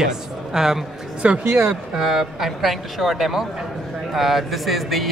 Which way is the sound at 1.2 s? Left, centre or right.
Right.